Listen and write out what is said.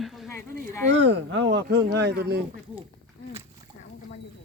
เออเฮาว่าเครื่องให้ตัวนี้ หามันก็มาอยู่